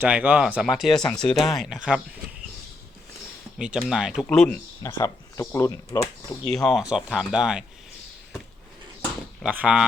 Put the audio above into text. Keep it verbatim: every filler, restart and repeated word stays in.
ใจก็สามารถที่จะสั่งซื้อได้นะครับ มีจำหน่ายทุกรุ่นนะครับ ทุกรุ่นรถทุกยี่ห้อสอบถามได้ ราคา